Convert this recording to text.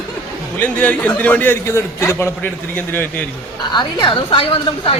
പുള്ളി എന്തിനു വേണ്ടിയായിരിക്കും ഇത് എടുത്തത്? പണപ്പെട്ടി എടുത്തിരിക്കുക എന്തിനു വേണ്ടിയായിരിക്കും? അറിയില്ല, അത് സായി വന്നിട്ട് നമുക്ക് സായി.